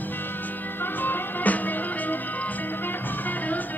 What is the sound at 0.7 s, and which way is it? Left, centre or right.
Music, left.